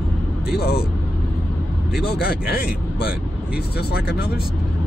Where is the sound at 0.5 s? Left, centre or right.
Left.